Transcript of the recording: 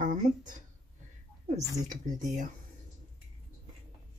حامض والزيت البلدية.